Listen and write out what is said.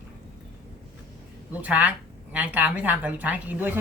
ลูกช้างงานการไม่ทำแต่ลูกช้างกินด้วยใช่